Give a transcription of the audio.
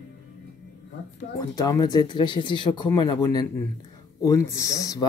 Und damit seid ihr recht herzlich willkommen, meine Abonnenten. Und zwar